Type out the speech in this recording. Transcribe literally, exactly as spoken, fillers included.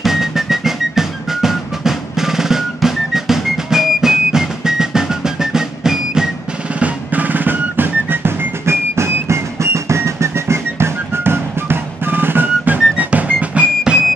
(no speech)